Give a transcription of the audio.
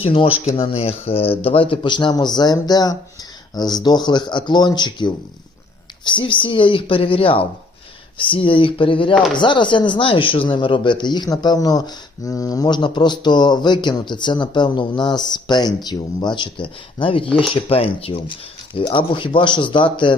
Ножки на них. Давайте почнемо з AMD, з дохлих атлончиків. Всі-всі я їх перевіряв. Всі я їх перевіряв. Зараз я не знаю, що з ними робити. Їх, напевно, можна просто викинути. Це, напевно, в нас Pentium, бачите? Навіть є ще Pentium. Або хіба що здати.